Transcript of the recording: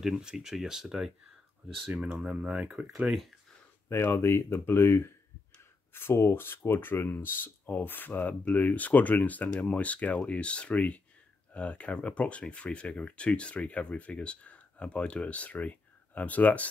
Didn't feature yesterday. I'll just zoom in on them now quickly. They are the blue four squadrons of blue. Squadron, incidentally, on my scale is three, approximately three figure, 2 to 3 cavalry figures, but I do it as three. So that's